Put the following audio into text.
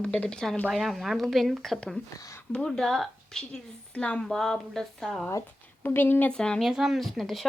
Burada da bir tane bayram var. Bu benim kapım. Burada priz, lamba, burada saat. Bu benim yatağım. Yatağımın üstünde de